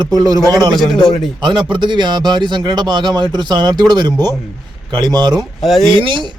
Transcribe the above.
ഒരുപാട് ആളുകളുണ്ട്. അതിനപ്പുറത്തേക്ക് വ്യാപാരി സംഘടനയുടെ ഭാഗമായിട്ടൊരു സ്ഥാനാർത്ഥി കൂടെ വരുമ്പോ കളി മാറും. ഇനി.